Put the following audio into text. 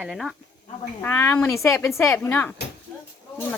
เลยเนาะ มื้อนี้แซ่บเป็นแซ่บพี่น้อง มีมะ